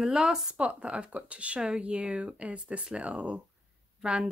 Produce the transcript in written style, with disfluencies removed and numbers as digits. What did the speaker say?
The last spot that I've got to show you is this little random